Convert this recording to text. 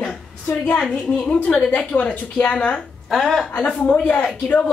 Story gani? Ni mtu na dada yake wanachukiana. Ah. Alafu moja kidogo.